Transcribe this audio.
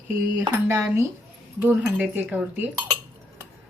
ही हंडा आणि दोन हंडे आहेत एकावरती एक.